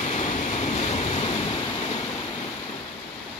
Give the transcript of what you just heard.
(no speech)